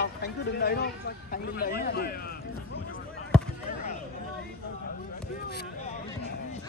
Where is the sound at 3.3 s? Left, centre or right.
Centre.